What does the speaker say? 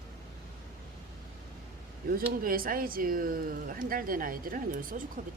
요 정도의 사이즈 한 달 된 아이들은 여기 소주컵에.